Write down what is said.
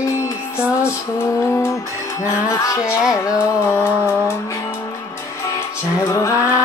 Visto su dal cielo, ci hai trovato.